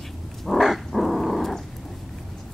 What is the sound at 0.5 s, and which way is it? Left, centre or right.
Dog, centre.